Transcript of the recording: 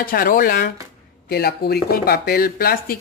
Charola que la cubrí con papel plástico.